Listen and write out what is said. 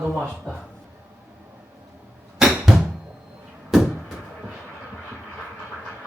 너무 아쉽다.